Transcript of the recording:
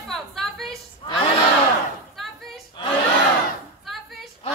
Safish! Safish! Safish!